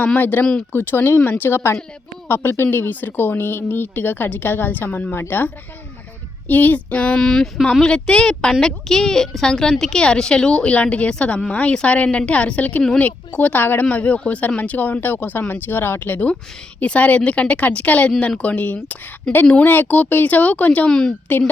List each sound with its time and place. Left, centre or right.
0.0 s a woman's voice: left
6.5 s a woman's voice: left
19.3 s a woman's voice: centre
19.6 s a woman's voice: left